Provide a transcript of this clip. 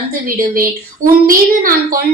விடுவேன். உன் மீது நான் கொண்ட